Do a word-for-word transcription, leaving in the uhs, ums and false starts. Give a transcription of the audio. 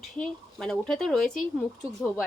উঠি, মানে উঠে তো রয়েছি, মুখ চুখ ধোবো।